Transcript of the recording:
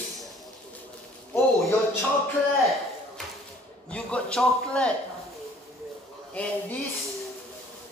Oh, your chocolate. You got chocolate. And this.